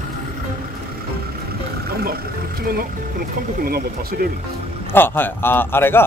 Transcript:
ナンバー、こっちのな、この韓国のナンバーで走れるんです。あ、はい。あれが。